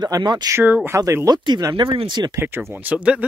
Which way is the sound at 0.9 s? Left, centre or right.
Right.